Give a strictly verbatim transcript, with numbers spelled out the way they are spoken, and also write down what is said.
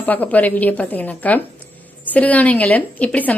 பார்க்க போகிற வீடியோ பார்த்தீங்கன்னாக்கா, சிறுதானியங்களை எப்படி.